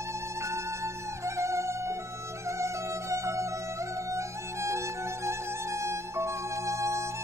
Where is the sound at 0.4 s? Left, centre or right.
Right.